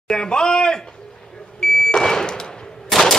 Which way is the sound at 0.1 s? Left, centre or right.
Left.